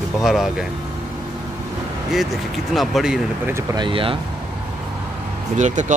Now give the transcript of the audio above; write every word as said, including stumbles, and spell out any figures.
बाहर आ गए। ये देखिए कितना बड़ी इन्होंने ब्रिज बनाई है, मुझे लगता है।